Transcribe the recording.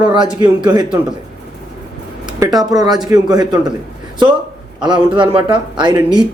రాజకీయం ఇంకో ఎత్తు ఉంటుంది, పిఠాపురం రాజకీయం ఇంకో ఎత్తు ఉంటుంది. సో అలా ఉంటుంది అనమాట. ఆయన.